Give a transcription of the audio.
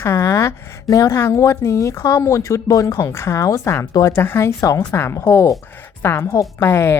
คะ แนวทางงวดนี้ข้อมูลชุดบนของเขา 3 ตัวจะให้ 2 3 6 3 6 8